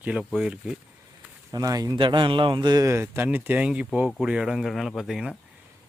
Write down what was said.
கீழே போயிருக்கு. ஆனால் இந்த இடம் எல்லாம் வந்து தண்ணி தேங்கி போகக்கூடிய இடங்கிறனால பார்த்திங்கன்னா.